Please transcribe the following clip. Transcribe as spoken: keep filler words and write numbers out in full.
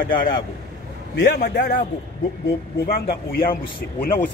Amadaala ago, naye amadaala ago bw'obanga oyambuse wonna.